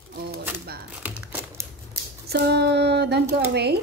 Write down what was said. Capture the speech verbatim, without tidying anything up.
Oh, diba? So, don't go away.